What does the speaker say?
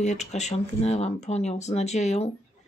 Trójeczka sięgnęłam po nią z nadzieją.